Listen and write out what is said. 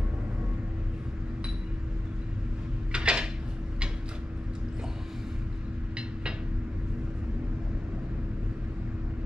(no speech)